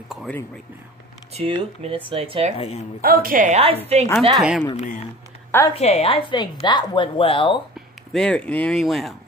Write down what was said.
Recording right now. 2 minutes later. I am recording. Okay, I think I'm cameraman. Okay, I think that went well. Very, very well.